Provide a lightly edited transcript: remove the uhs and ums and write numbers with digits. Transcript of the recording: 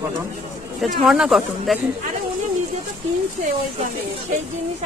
এটা ঝর্ণা কটন, দেখেন। আরে উনি নিজে তো কিনছে ওইখানে সেই জিনিস।